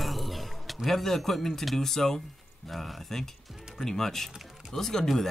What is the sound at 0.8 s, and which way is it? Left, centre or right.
Speech, centre.